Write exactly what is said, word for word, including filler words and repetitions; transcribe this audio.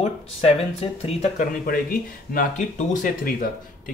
Seven से three तक करनी पड़ेगी, ना कि टू से थ्री तक। ठीक।